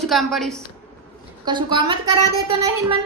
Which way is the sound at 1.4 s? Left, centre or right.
Centre.